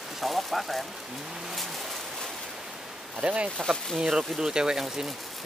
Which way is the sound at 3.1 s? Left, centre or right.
Right.